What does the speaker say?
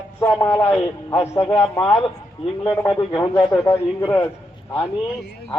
कच्चा माल आहे, हा सगळा माल इंग्लंडमध्ये घेऊन जात होता इंग्रज आणि.